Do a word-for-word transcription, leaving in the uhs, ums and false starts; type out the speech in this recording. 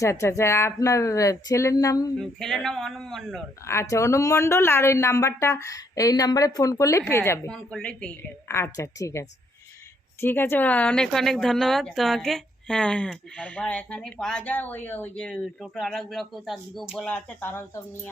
আচ্ছা আচ্ছা, আপনার ছেলের নাম? ছেলের নাম অনুপ মণ্ডল। আচ্ছা, অনুপ মণ্ডল। আর ওই নাম্বারটা, এই নাম্বারে ফোন করলেই পেয়ে যাবে। হ্যাঁ, ফোন করলেই পেয়ে যাবে। আচ্ছা, ঠিক আছে, ঠিক আছে, অনেক অনেক ধন্যবাদ তোমাকে। হ্যাঁ হ্যাঁ। ঘর ভাড়া এখানেই পাওয়া যায়। ওই ওই যে টোটোওয়ালাগুলোকেও তার দিকেও বলা আছে, তারাও সব নিয়ে।